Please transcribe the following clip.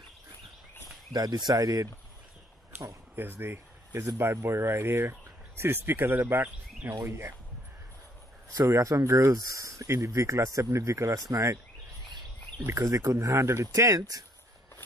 That decided, oh, here's the bad boy right here. See the speakers at the back? Oh yeah. So we have some girls in the vehicle that slept in the vehicle last night because they couldn't handle the tent.